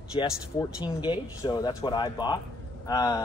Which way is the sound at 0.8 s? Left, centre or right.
Centre.